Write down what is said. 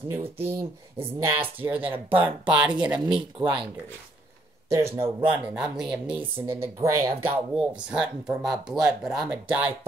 New theme is nastier than a burnt body in a meat grinder. There's no running. I'm Liam Neeson in the gray. I've got wolves hunting for my blood, but I'ma die.